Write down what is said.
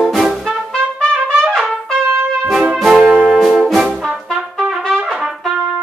(no speech)